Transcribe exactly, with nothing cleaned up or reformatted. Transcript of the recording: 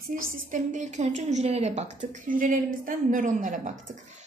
Sinir sisteminde ilk önce hücrelere baktık. Hücrelerimizden nöronlara baktık.